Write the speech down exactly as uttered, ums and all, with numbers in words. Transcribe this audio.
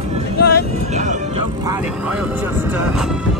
Good. No, don't panic. I'll just, uh...